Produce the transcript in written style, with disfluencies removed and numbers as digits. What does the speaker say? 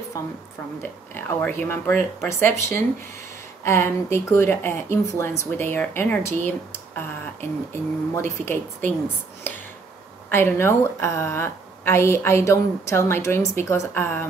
From our human perception, they could influence with their energy and modificate things. I don't know. I don't tell my dreams because